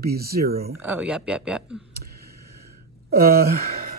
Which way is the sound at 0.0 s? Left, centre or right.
Right.